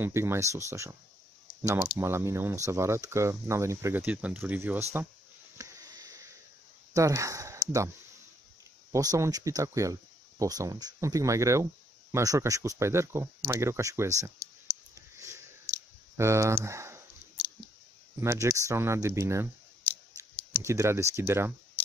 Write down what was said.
Un pic mai sus, așa. N-am acum la mine unul să vă arăt, că n-am venit pregătit pentru review ăsta. Dar, da, poți să ungi pita cu el, poți să ungi. Un pic mai greu, mai ușor ca și cu Spyderco, mai greu ca și cu S. Merge extraordinar de bine. Închiderea, deschiderea.